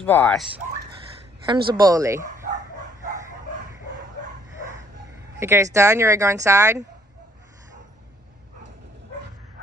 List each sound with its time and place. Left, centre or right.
0.0 s speech: centre
1.4 s speech: centre
5.4 s speech: centre